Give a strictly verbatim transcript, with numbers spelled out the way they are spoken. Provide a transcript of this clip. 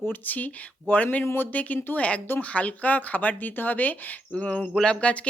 করছি। গরমের মধ্যে কিন্তু একদম হালকা খাবার দিতে হবে গোলাপ গাছকে।